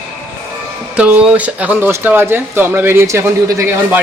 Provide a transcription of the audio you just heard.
তো এখন 10টা বাজে, তো আমরা বেরিয়েছি এখন ডিউটি থেকে, এখন বাড়ি।